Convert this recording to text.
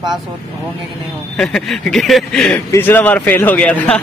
पास होंगे कि नहीं होंगे। पिछला बार फेल हो गया था।